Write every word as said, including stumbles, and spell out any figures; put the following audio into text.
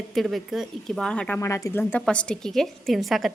ಎತ್ತಿಡ್ಬೇಕು. ಈಕಿ ಭಾಳ ಹಠ ಮಾಡತ್ತಿದ್ಲಂತ ಫಸ್ಟ್ ಈಕಿಗೆ ತಿನ್ಸಾಕ.